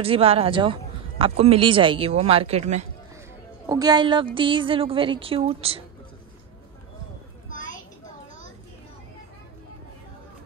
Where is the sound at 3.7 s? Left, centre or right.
Centre.